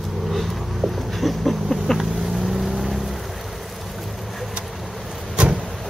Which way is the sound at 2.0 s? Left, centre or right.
Centre.